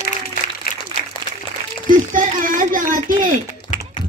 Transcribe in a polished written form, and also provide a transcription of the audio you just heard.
Sister आवाज लगाती है।